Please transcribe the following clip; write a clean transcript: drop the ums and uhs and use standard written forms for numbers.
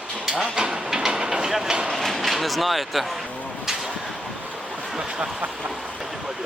Не знаєте.